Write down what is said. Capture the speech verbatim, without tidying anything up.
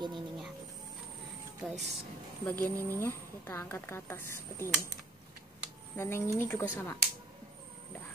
Ininya guys, bagian ininya kita angkat ke atas seperti ini. Dan yang ini juga sama. Udah.